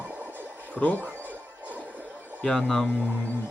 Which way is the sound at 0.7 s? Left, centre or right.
Left.